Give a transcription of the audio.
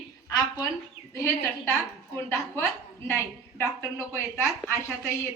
आपण हे चट्टा कोण दाखवत नाही. डॉक्टर लोक येतात, आशाताई.